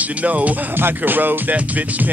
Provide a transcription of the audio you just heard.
You know I corrode that bitch.